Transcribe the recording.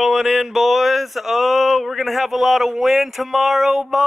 Rolling in, boys. Oh, we're gonna have a lot of wind tomorrow, boys.